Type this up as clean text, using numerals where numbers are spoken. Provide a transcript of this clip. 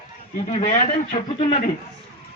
ఇది వేదం చెప్పుతున్నది.